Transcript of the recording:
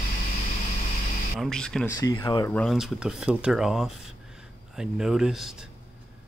I'm just gonna see how it runs with the filter off. I noticed